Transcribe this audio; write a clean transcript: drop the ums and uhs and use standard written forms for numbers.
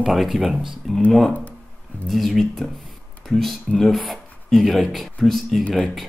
Par équivalence. Moins 18 plus 9y plus y.